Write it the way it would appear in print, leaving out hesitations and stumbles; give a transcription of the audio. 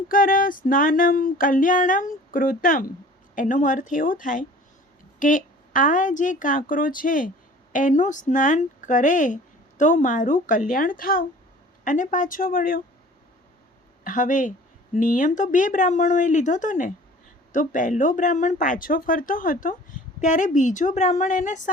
કાંકર સ્નાનમ કલ્યાણમ કૃતમ. એનો અર્થ એવો થાય કે આ જે કાંકરો છે એનું સ્નાન કરે તો મારું કલ્યાણ થાવ. અને પાછો વળ્યો. હવે નિયમ તો બે બ્રાહ્મણોએ લીધો હતો ને, તો પહેલો બ્રાહ્મણ પાછો ફરતો હતો ત્યારે બીજો બ્રાહ્મણ એને.